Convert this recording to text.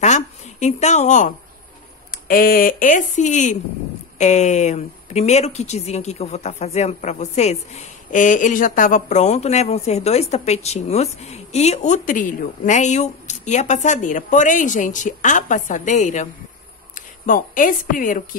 Tá? Então, ó, esse primeiro kitzinho aqui que eu vou tá fazendo pra vocês, ele já tava pronto, né? Vão ser dois tapetinhos e o trilho, né? E a passadeira. Porém, gente, a passadeira... Bom, esse primeiro kit